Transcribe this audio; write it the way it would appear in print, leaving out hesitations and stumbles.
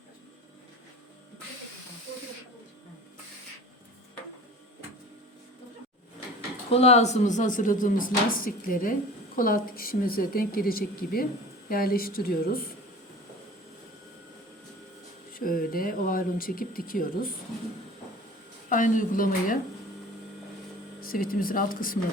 Kol ağzımızı hazırladığımız lastiklere kol alt dikişimize denk gelecek gibi yerleştiriyoruz. Şöyle overlock'unu çekip dikiyoruz. Aynı uygulamayı sivetimizin alt kısmına